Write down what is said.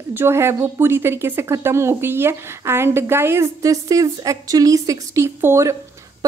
जो है वो पूरी तरीके से ख़त्म हो गई है। And guys this is actually 64%